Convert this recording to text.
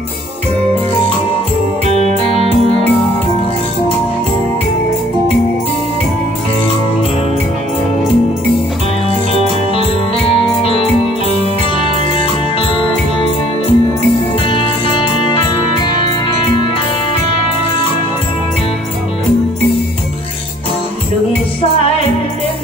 Đừng xa em đêm.